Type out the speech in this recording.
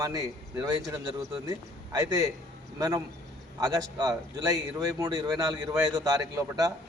నిర్వహించడం జరుగుతుంది. అయితే మనం జూలై 23, 24, 25 తారీఖు లోపల.